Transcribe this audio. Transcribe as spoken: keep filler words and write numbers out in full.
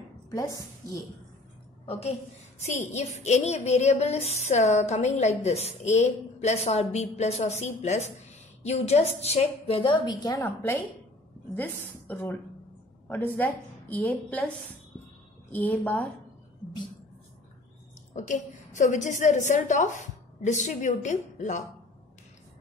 Plus A. Okay. See, if any variable is uh, coming like this, A plus or B plus or C plus, you just check whether we can apply this rule. What is that? A plus A bar B. Okay, so which is the result of distributive law.